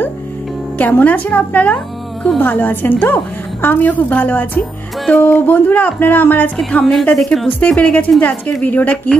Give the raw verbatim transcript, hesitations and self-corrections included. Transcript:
কেমন আছেন আপনারা? খুব ভালো আছেন তো? আমিও খুব ভালো আছি। তো বন্ধুরা, আপনারা আমার আজকে থাম্বনেলটা দেখে বুঝতেই পেরে গেছেন যে আজকের ভিডিওটা কি।